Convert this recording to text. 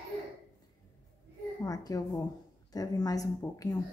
Ó, aqui eu vou até vir mais um pouquinho.